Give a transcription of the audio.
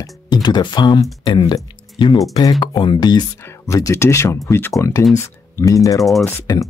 into the farm and, you know, peck on this vegetation which contains minerals and